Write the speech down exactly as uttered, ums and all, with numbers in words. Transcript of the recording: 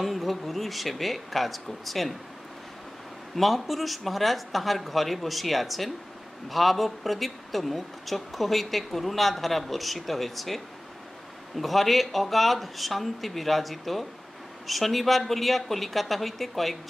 সংঘগুরু হিসেবে কাজ করছেন। মহাপুরুষ মহারাজ তাহার ঘরে বসিয়া আছেন, ভাবপ্রদীপ্ত মুখ, চক্ষু হইতে করুণাধারা বর্ষিত হয়েছে, ঘরে অগাধ শান্তি বিরাজিত। শনিবার বলিয়া কলিকাতা হইতে কয়েক।